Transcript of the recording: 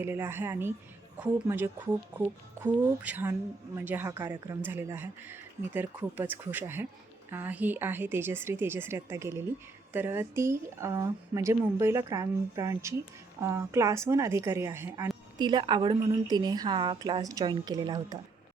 केलेला आहे आणि खूप म्हणजे खूप खूप खूप छान म्हणजे हा कार्यक्रम झालेला आहे. मी तर खूपच खुश आहे. ही आहे तेजश्री. तेजश्री आत्ता गेलेली. तर ती म्हणजे मुंबईला क्राईम ब्रांचची क्लास 1 अधिकारी आहे आणि तिला आवड म्हणून तिने हा क्लास जॉईन केलेला होता.